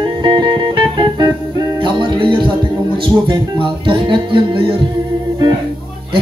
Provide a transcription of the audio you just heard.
Jammer leiers dat ek nou moet so werk, maar tog net een leier.